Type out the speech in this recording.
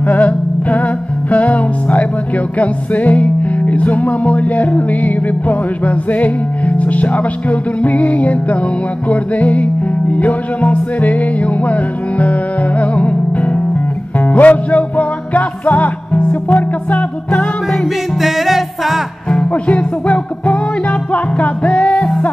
Ah, ah, ah, saiba que eu cansei. És uma mulher livre, pois vazei. Se achavas que eu dormia, então acordei. E hoje eu não serei um anjo, não. Hoje eu vou à caça. Se eu for caçado também me interessa. Hoje sou eu que ponho na tua cabeça.